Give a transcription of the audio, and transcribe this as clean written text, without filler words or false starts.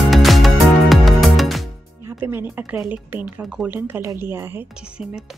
यहाँ पे मैंने एक्रेलिक पेंट का गोल्डन कलर लिया है, जिससे मैं